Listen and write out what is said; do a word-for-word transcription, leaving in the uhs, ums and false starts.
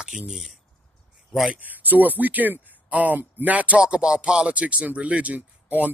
In, right? So if we can um, not talk about politics and religion on